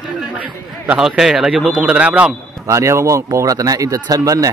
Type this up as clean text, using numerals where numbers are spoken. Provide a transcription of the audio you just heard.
តោះ OK ឥឡូវយើងមើលបងរតនាម្ដងបាទនេះបងបងរតនា Entertainment។